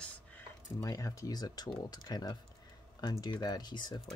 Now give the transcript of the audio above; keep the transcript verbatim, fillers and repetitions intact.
You might have to use a tool to kind of undo that adhesive.